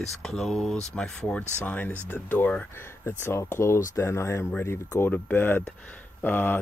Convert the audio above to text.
Is closed. My Ford sign is the door. It's all closed and I am ready to go to bed.